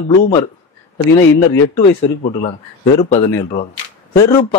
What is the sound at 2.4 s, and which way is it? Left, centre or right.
Speech, left.